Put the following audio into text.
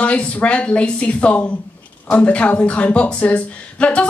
Nice red lacy thong under Calvin Klein boxers, but that doesn't.